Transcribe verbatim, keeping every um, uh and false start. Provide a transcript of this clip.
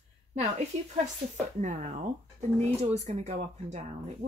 Now, if you press the foot now, the needle is gonna go up and down. It will.